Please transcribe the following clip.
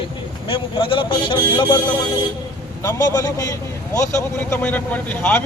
మేము ప్రజల పక్షాన నిలబడతామని నమ్మబలికి మోసపూరితమైనటువంటి హామీ.